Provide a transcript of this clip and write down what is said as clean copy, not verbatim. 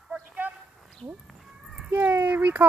Yay, recall.